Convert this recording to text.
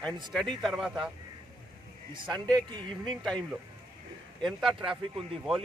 And study తర్వాత ఈ సండేకి evening టైంలో ఎంత ట్రాఫిక్ ఉంది, వాల్యూమ్.